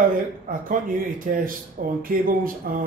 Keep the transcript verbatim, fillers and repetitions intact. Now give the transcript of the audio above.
A continuity test on cables and